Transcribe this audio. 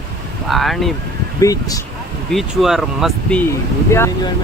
आणि बीचवर मस्ती उद्या. एन्जॉयमेंट.